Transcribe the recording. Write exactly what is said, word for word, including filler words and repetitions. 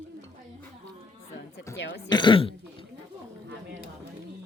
สอนชัดแจ๋วเสีย